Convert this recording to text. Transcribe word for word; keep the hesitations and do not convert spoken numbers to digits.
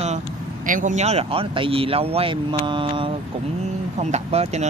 Em không nhớ rõ tại vì lâu quá em cũng không tập á, cho nên.